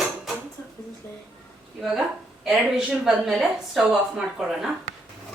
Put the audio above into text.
ಇವಾಗ 2 ವಿಷಲ್ ಬಂದಮೇಲೆ stove off ಮಾಡ್ಕೊಳ್ಳೋಣ.